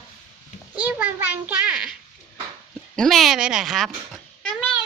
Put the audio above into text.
ชื่อปังปังค่ะ แม่ไปไหนครับ แม่